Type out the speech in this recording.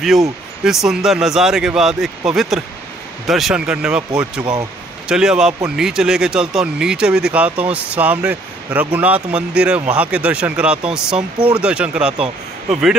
View, इस सुंदर नज़ारे के बाद एक पवित्र दर्शन करने में पहुंच चुका हूं। चलिए अब आपको नीचे लेके चलता हूं, नीचे भी दिखाता हूं। सामने रघुनाथ मंदिर है, वहां के दर्शन कराता हूं, संपूर्ण दर्शन कराता हूं। तो वीडियो।